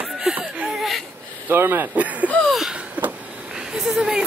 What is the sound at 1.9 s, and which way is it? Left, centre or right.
Speech, right.